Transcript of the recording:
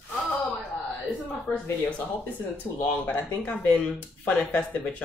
Oh my god, this is my first video, so I hope this isn't too long, but I think I've been fun and festive with